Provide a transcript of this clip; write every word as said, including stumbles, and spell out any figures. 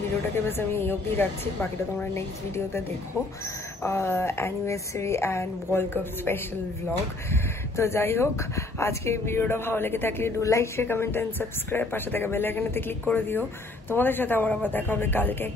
ভিডিওটাকে বেশ আমি এই অবধি রাখছি, বাকিটা তোমরা নেক্সট ভিডিওতে দেখো, anniversary and World Cup special vlog. তো যাই হোক, আজকে এই ভিডিওটা ভালো লেগে থাকলে do like, share, comment and subscribe. পাশে থাকা বেল আইকনেতে ক্লিক করে দিও। তোমাদের সাথে আমার আবার দেখা হবে কালকে।